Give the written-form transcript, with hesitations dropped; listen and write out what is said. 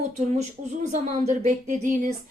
Oturmuş uzun zamandır beklediğiniz.